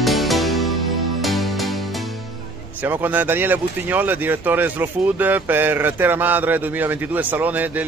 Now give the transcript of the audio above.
Siamo con Daniele Buttignol, direttore Slow Food per Terra Madre 2022, Salone del